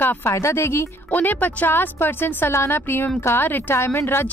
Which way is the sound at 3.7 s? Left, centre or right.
Left.